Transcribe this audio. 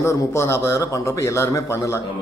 ஒரு 30-40,000 பண்ணுறப்ப எல்லாருமே பண்ணலாம்.